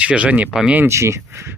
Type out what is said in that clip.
Odświeżenie pamięci.